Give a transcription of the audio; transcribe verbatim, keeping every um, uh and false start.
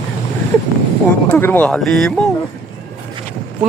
Puto ka mga halimaw.